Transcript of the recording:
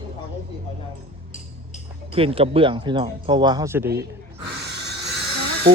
พื้นกระเบื้องพี่น้อง เพราะว่าเฮาสิได้ ปู